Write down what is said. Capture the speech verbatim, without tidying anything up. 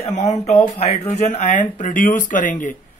Amount of hydrogen ion produce करेंगे।